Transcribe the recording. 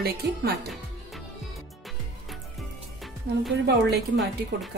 മാറ്റാം. നമുക്കൊരു ബൗളിലേക്ക് മാറ്റി കൊടുക്കാം.